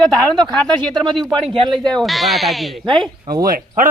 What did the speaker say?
ધારણ તો ખાતર ક્ષેત્રમાંથી ઉપાડીને ઘેર લઈ જાય. વાત સાચી છે. નહીં? હોય. હડો.